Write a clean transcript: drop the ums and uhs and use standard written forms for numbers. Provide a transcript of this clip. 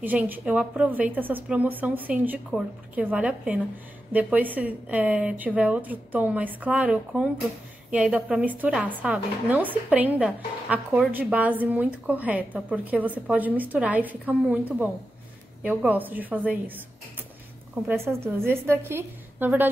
E, gente, eu aproveito essas promoções sim de cor, porque vale a pena. Depois, se tiver outro tom mais claro, eu compro e aí dá pra misturar, sabe? Não se prenda à cor de base muito correta, porque você pode misturar e fica muito bom. Eu gosto de fazer isso. Comprei essas duas. E esse daqui, na verdade,